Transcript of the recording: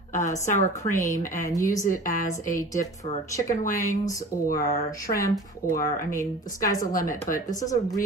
sour cream and use it as a dip for chicken wings or shrimp, or I mean, the sky's the limit, but this is a